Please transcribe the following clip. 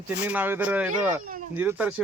ಚಿನ್ನಿ ನಾವ್ ಇದ್ರ ಇದು ತರ್ಸಿ.